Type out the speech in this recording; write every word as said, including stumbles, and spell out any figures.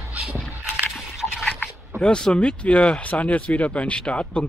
Ja, somit, wir sind jetzt wieder beim Startpunkt.